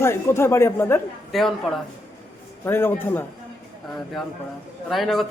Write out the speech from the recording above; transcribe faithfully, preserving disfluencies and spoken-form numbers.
কোথায় কোথায় বাড়ি আপনাদের? দেওয়ানপাড়া। রানীনগর থানা। হ্যাঁ, দেওয়ানপাড়া, রানীনগর।